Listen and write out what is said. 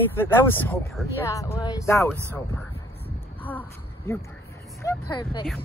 Nathan, that was so perfect. Yeah, it was. That was so perfect. Oh. You're perfect. You're perfect.